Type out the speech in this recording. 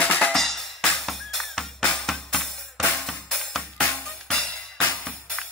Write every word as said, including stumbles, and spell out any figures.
(no speech)